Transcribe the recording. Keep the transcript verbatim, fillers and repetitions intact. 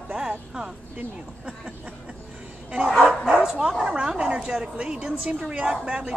That, huh? Didn't you? And he, he, he was walking around energetically. He didn't seem to react badly.